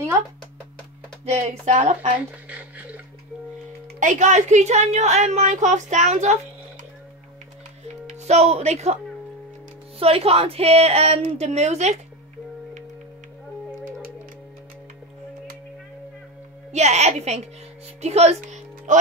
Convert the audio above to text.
Up the sound up and hey guys, can you turn your Minecraft sounds off so they can't hear the music? Yeah, everything. Because.